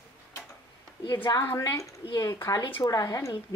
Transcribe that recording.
ये जहाँ हमने ये खाली छोड़ा है।